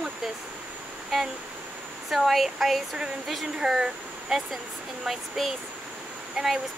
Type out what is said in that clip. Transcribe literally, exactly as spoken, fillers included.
With this. And so I, I sort of envisioned her essence in my space, and I was